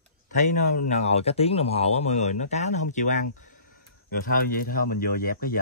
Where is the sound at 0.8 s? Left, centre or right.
Left.